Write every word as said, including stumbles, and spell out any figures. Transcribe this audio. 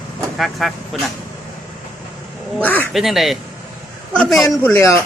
คักคักๆพุ่นน่ะโอ้เป็นยังไง ว่าแม่นพุ่นแล้ว